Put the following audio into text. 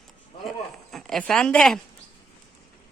Merhaba. Efendim.